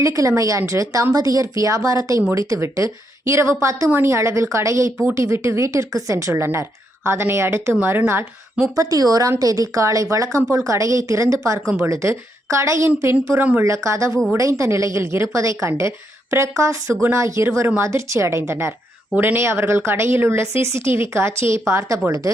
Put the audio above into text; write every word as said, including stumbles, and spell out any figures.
வெள்ளிக்கிழமை அன்று தம்பதியர் வியாபாரத்தை முடித்துவிட்டு இரவு பத்து மணி அளவில் கடையை பூட்டிவிட்டு வீட்டிற்கு சென்றுள்ளனர். அதனை அடுத்து மறுநாள் முப்பத்தி ஓராம் தேதி காலை வழக்கம் போல் கடையை திறந்து பார்க்கும் பொழுது கடையின் பின்புறம் உள்ள கதவு உடைந்த நிலையில் இருப்பதைக் கண்டு பிரகாஷ், சுகுணா இருவரும் அதிர்ச்சி அடைந்தனர். உடனே அவர்கள் கடையில் உள்ள சிசிடிவி காட்சியை பார்த்தபொழுது.